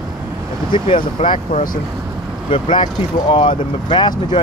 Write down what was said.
And particularly as a black person, where black people are, the vast majority.